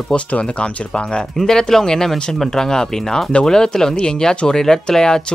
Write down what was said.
Post வந்து காமிச்சிருப்பாங்க. இந்த இடத்துல அவங்க என்ன மென்ஷன் பண்றாங்க அப்படின்னா, இந்த உலகத்துல வந்து எங்கேயாச்சும் ஒரு இடத்துலயாச்சும்.